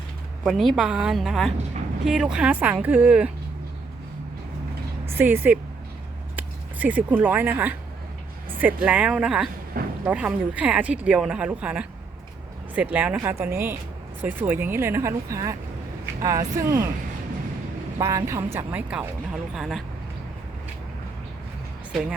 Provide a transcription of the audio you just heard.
วันนี้บานนะคะ ที่ลูกค้าสั่งคือ 40 40คูณ100นะคะ เสร็จแล้วนะคะ เราทำอยู่แค่อาทิตย์เดียวนะคะ ลูกค้านะ เสร็จแล้วนะคะ ตอนนี้สวยๆอย่างนี้เลยนะคะ ลูกค้า ซึ่ง บานทำจากไม้เก่านะคะ ลูกค้านะ สวยงาม